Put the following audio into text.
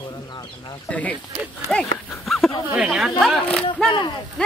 ना ना।